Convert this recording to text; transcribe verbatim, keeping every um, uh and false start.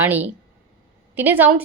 आणि तिने जाऊन.